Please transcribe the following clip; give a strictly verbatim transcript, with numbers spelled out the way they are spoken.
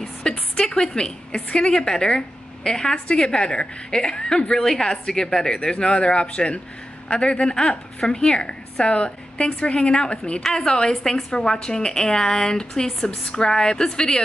But stick with me. It's gonna get better. It has to get better. It really has to get better. There's no other option other than up from here. So thanks for hanging out with me. As always, thanks for watching, and please subscribe. This video